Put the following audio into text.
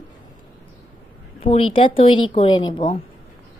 পুরিটা তৈরি করে নেব।